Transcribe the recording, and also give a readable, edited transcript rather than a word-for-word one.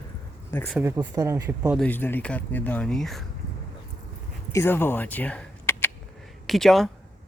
Tak sobie postaram się podejść delikatnie do nich i zawołać je. Kicio!